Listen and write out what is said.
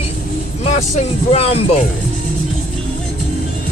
Massangambo.